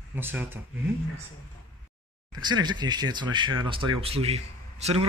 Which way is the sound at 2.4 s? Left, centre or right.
Centre.